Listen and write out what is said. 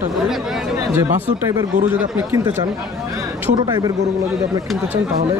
যে বাছুর টাইপের গরু যদি আপনি কিনতে চান, ছোট টাইপের গরুগুলো যদি আপনি কিনতে চান, তাহলে।